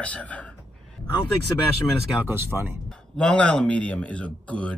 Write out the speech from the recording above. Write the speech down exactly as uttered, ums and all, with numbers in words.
I don't think Sebastian Maniscalco's funny. Long Island Medium is a good